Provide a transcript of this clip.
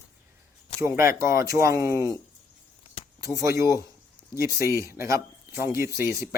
ช่วงแรกก็ช่วง 2 for you 24 นะครับ ช่อง 24